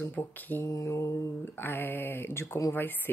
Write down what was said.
Um pouquinho de como vai ser.